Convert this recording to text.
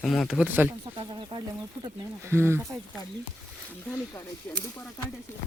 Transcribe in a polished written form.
त्यामुळे आता होतं चालेल. पण सकाळ सकाळ काढल्यामुळे फुटत नाही ना. सकाळीच काढली आणि झाली काढायची आणि दुपारा काढायची.